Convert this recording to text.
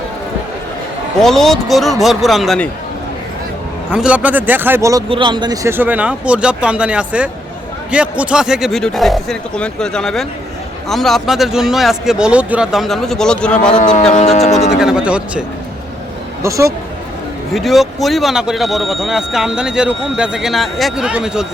বলদ গরুর ভরপুর আমদানি। আমি তো আপনাদের দেখাই, বলদ গরুর আমদানি শেষ হবে না, পর্যাপ্ত আমদানি আছে। কে কোথা থেকে ভিডিওটি দেখতেছেন একটু কমেন্ট করে জানাবেন। আমরা আপনাদের জন্য আজকে বলদ জোড়ার দাম জানবো যে বলদ জোড়ার বাজার দর কেমন যাচ্ছে, কত কেনা বেচা হচ্ছে। দর্শক, ভিডিও করি বা না করি এটা বড় কথা নয়, আজকে আমদানি যেরকম বেচা কেনা একই রকমই চলছে।